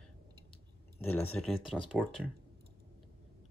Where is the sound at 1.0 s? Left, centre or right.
Centre.